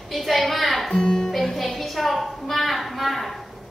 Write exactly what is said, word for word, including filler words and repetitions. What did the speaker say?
ดีใจมาก เป็นเพลงที่ชอบมากมาก